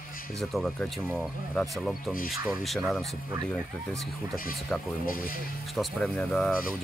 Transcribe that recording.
Iza toga krećemo rad sa loptom i što više, nadam se, odigranih prijateljskih utakmica kako bi mogli što spremnije da uđemo.